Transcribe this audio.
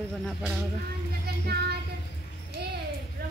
बना पड़ा होगा।